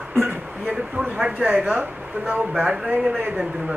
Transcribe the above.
ये अगर टूल हट जाएगा तो ना वो बैड रहेंगे ना ये जेंटलमैन।